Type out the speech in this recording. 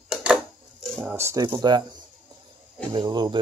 I stapled that. Give it a little bit.